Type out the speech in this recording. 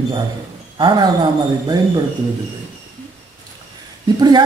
ஆனால் நாம் அதை பயன்படுத்துவதில்லை. இப்படியாக.